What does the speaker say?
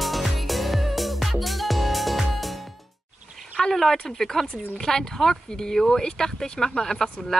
Hallo Leute und willkommen zu diesem kleinen Talk-Video. Ich dachte, ich mache mal einfach so ein